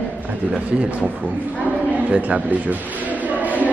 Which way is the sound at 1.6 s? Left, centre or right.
Right.